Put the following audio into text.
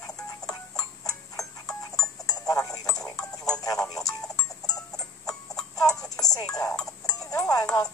What are you even doing? You love chamomile tea. How could you say that? You know I love